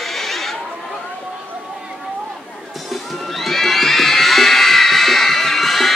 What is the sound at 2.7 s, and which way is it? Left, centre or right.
Music, centre.